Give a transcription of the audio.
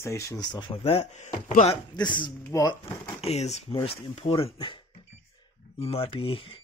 Station and stuff like that. But this is what is most important. You might be